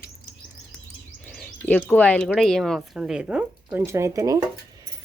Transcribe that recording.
ఎక్కువ ఆయిల్ కూడా ఏం అవసరం లేదు, కొంచెం అయితేనే.